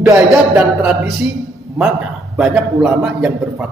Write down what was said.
Budaya dan tradisi, maka banyak ulama yang berfatwa.